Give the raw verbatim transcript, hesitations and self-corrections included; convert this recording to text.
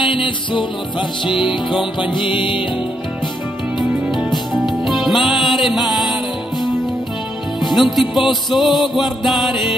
Nessuno a farci compagnia. Mare, mare, non ti posso guardare.